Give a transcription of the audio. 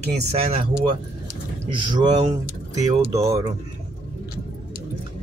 Quem sai na rua João Teodoro.